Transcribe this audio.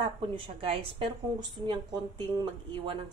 Tapon nyo siya, guys. Pero kung gusto niyang konting mag-iwan ng